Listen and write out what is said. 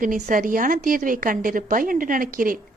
நீ சரியான தீர்வை கண்டிருப்பாய் என்று நினைக்கிறேன்.